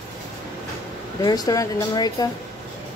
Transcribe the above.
The restaurant in America.